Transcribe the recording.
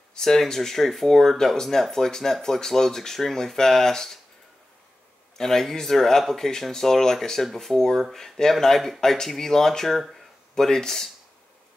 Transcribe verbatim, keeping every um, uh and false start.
Settings are straightforward. That was Netflix. Netflix loads extremely fast. And I use their application installer, like I said before. They have an I T V launcher, but it's